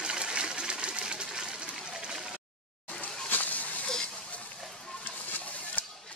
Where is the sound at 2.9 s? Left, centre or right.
Left.